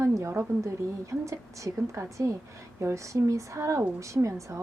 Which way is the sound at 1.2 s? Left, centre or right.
Right.